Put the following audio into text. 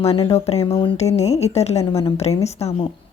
మనలో ప్రేమ ఉంటేనే ఇతరులను మనం ప్రేమిస్తాము.